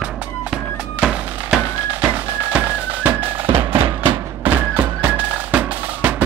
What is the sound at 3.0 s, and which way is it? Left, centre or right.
Music, right.